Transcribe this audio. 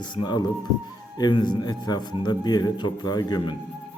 Alıp evinizin etrafında bir yere toprağa gömün.